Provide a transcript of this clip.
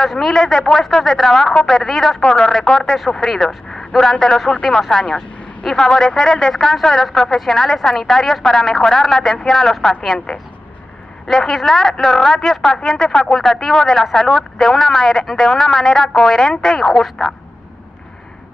Los miles de puestos de trabajo perdidos por los recortes sufridos durante los últimos años y favorecer el descanso de los profesionales sanitarios para mejorar la atención a los pacientes. Legislar los ratios paciente facultativo de la salud de una manera coherente y justa.